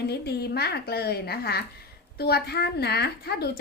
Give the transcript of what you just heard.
นี้ดีมากเลยนะคะ ตัวท่านนะ ถ้าดู